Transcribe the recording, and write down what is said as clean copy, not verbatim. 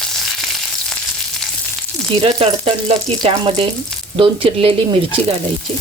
जिरं तडतडलं की त्यामध्ये 2 चिरलेली मिरची घालायची.